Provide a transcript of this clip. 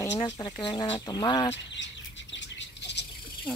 Gallinas para que vengan a tomar.